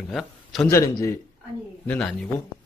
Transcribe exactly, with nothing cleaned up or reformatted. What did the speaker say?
전자레인지는 아니에요. 아니고.